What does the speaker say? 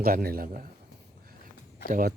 กันนี่แหละก็แต่ว่า